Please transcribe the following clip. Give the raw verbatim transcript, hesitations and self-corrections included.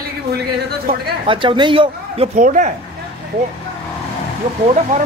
भूल गए थे तो छोड़ गए। अच्छा नहीं, यो यो फोर्ड है, यो फोर्ड है फार्म।